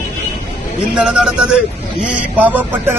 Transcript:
ഇന്നലെ നടന്നത് ഈ പാവപ്പെട്ട.